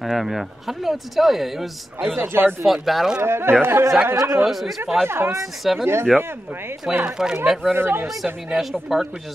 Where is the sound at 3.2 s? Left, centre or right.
Right.